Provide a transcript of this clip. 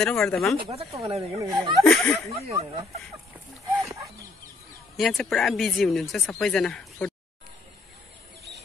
यहाँ चाहिँ पुरा बिजी हुनुहुन्छ सबैजना।